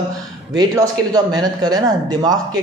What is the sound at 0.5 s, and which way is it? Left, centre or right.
Speech, centre.